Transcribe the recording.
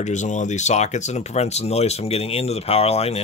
In one of these sockets, and it prevents the noise from getting into the power line.